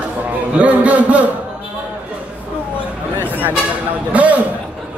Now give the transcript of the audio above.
Game, game, game. Game.